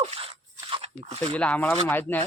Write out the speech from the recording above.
कुठे गेला आम्हाला पण माहित नाही.